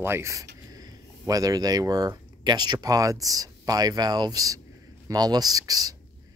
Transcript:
Life, whether they were gastropods, bivalves, mollusks.